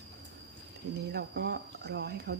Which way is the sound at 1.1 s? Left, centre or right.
Right.